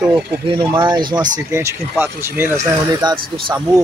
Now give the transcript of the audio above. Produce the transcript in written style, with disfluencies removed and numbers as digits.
Estou cobrindo mais um acidente aqui em Patos de Minas, né? Unidades do SAMU,